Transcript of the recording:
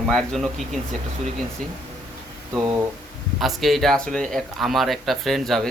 মায়ের জন্য কি কিনছি, একটা চুড়ি কিনছি। তো আজকে এটা আসলে আমার একটা ফ্রেন্ড যাবে।